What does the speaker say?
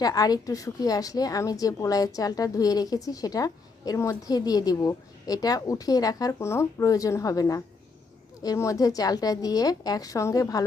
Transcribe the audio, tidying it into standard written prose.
এটা আর একটু শুকিয়ে আসলে আমি যে পোলাওয়ের চালটা ধুয়ে রেখেছি সেটা এর মধ্যে দিয়ে দিব। এটা উঠিয়ে রাখার কোনো প্রয়োজন হবে না। এর মধ্যে চালটা দিয়ে একসঙ্গে ভালো।